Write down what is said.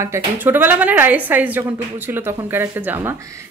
ছোটোবেলা মানে rice size যখন টুকু ছিল তখনকার একটা জামা।